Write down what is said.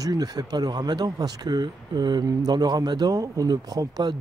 Ne fait pas le ramadan parce que dans le ramadan, on ne prend pas.